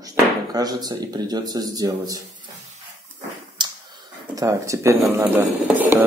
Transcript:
Что-то кажется и придется сделать. Так, теперь нам надо.